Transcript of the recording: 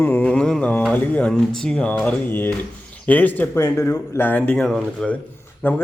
3, 4, 5, 6, 7 step കഴിഞ്ഞിട്ടൊരു landing ആണ് വന്നിട്ടുള്ളത്. നമുക്ക്.